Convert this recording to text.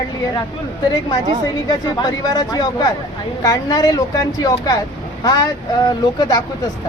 काढली आहे. तर एक माजी सैनिकाची परिवाराची औकात, काढणारे लोकांची औकात हा लोक दाखवत असतात.